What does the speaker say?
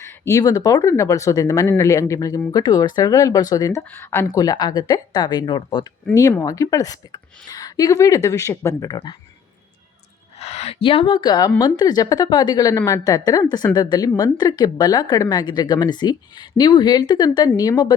ಈ ಒಂದು ಪೌಡ್ರನ್ನು ಬಳಸೋದ್ರಿಂದ ಮನೆಯಲ್ಲಿ, ಅಂಗಡಿ ಮಳಿಗೆ, ಮುಂಗಟ್ಟು ಸ್ಥಳಗಳಲ್ಲಿ ಬಳಸೋದ್ರಿಂದ ಅನುಕೂಲ ಆಗುತ್ತೆ. ತಾವೇ ನೋಡ್ಬೋದು, ನಿಯಮವಾಗಿ ಬಳಸಬೇಕು. ಈಗ ವಿಡಿಯೋದ ವಿಷಯಕ್ಕೆ ಬಂದುಬಿಡೋಣ. ಯಾವಾಗ ಮಂತ್ರ ಜಪತಪಾದಿಗಳನ್ನು ಮಾಡ್ತಾ ಇರ್ತಾರೆ ಅಂಥ ಸಂದರ್ಭದಲ್ಲಿ ಮಂತ್ರಕ್ಕೆ ಬಲ ಕಡಿಮೆ ಆಗಿದ್ದರೆ ಗಮನಿಸಿ, ನೀವು ಹೇಳ್ತಕ್ಕಂಥ ನಿಯಮಬದ್ಧ.